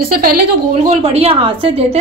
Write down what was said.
इससे पहले तो गोल गोल बढ़िया हाथ से देते।